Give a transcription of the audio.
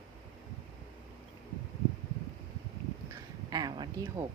วันที่ 6